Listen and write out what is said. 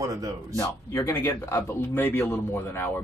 One of those. No, you're going to get maybe a little more than an hour.